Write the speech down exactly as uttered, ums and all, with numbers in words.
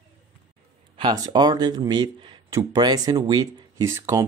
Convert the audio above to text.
Has ordered me to present with his.